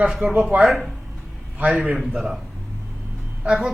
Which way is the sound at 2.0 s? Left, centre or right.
Centre.